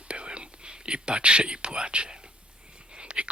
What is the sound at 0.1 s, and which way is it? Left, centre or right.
Whispering, right.